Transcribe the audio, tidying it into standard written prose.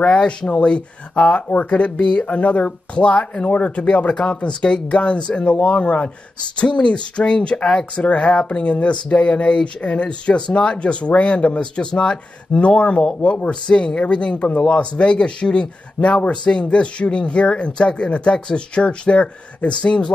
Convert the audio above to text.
Rationally, or could it be another plot in order to be able to confiscate guns in the long run? It's too many strange acts that are happening in this day and age, and it's just not just random. It's just not normal what we're seeing. Everything from the Las Vegas shooting, now we're seeing this shooting here in a Texas church there. It seems